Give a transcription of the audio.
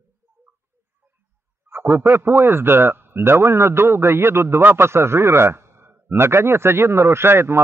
В купе поезда довольно долго едут два пассажира. Наконец один нарушает